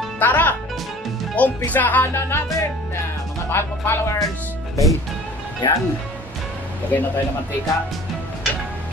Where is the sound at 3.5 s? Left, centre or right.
Left.